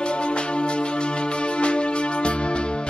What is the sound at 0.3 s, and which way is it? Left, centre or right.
Music, left.